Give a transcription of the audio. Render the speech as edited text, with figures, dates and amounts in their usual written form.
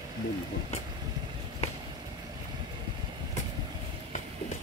Bulho.